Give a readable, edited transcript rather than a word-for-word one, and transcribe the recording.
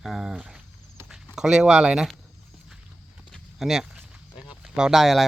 เขาเรียกว่าอะไรนะ อันเนี้ย นะครับ เราได้อะไร